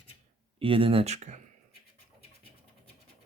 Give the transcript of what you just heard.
I jedyneczkę.